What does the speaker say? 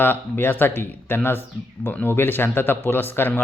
यासाठी त्यांना नोबेल शांतता पुरस्कार मिळाला.